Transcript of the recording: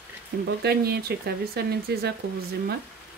Imboga nyinshi kabisa ni nziza ku buzima.